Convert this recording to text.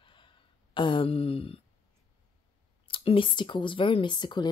Mystical, was very mystical.